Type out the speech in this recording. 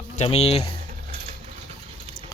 จะมี